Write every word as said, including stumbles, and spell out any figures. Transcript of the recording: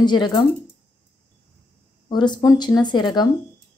ஜீரகம், ஒரு ஸ்பூன் சின்ன சீரகம்.